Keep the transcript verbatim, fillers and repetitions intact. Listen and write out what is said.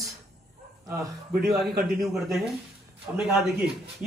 Video आगे continue करते हैं। हमने कहा देखिए।